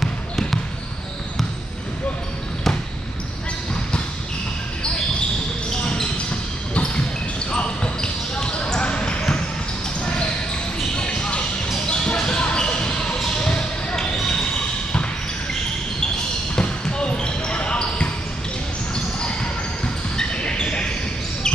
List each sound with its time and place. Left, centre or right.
0.0 s trickle: centre
5.7 s basketball bounce: centre
11.0 s basketball bounce: left
16.5 s basketball bounce: left
20.2 s a sound: left